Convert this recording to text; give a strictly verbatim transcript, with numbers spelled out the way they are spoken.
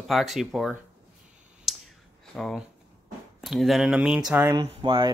Epoxy pour. So, and then in the meantime, while I